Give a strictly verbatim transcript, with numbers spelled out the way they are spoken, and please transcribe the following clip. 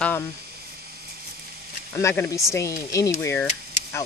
Um, I'm not gonna be staying anywhere.